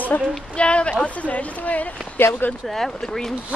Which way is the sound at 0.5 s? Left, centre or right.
Left.